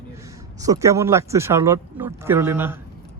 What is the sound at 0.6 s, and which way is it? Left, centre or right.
Speech, centre.